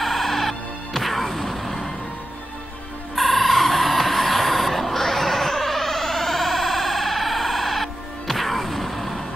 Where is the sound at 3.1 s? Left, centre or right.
Centre.